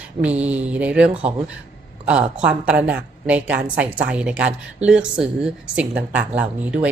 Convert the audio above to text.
มีในเรื่องของ ความตระหนักในการใส่ใจในการเลือกซื้อสิ่งต่างๆ เหล่านี้ด้วย